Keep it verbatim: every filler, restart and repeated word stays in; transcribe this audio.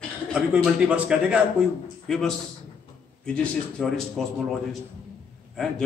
अभी कोई मल्टीवर्स कह देगा, कोई famous physicist, theorist, cosmologist है।